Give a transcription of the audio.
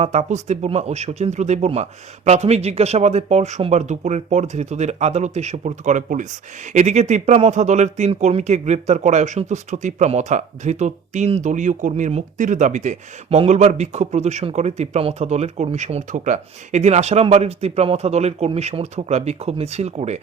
তাপস দেববর্মা ও শচীন্দ্র দেববর্মা। প্রাথমিক জিজ্ঞাসাবাদের পর সোমবার দুপুরের পর ধৃতদের আদালতে সোপর্দ করে পুলিশ। এদিকে তিপ্রামথা দলের তিন কর্মীকে গ্রেপ্তার করায় অসন্তুষ্ট তিপ্রামথা। ধৃত তিন দলীয় কর্মীর মুক্তির দাবিতে মঙ্গলবার বিক্ষোভ প্রদর্শন করে তিপ্রামথা দলের কর্মী সমর্থকরা। এদিন আশারাম বাড়ির তিপ্রামথা দলের কর্মী সমর্থকরা বিক্ষোভ মিছিল করে।